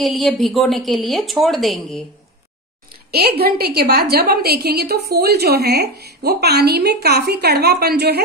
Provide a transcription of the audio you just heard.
के लिए भिगोने के लिए छोड़ देंगे। 1 घंटे के बाद जब हम देखेंगे तो फूल जो है वो पानी में काफी कड़वापन जो है।